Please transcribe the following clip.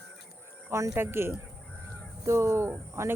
কোনটা গে। তো অনেক।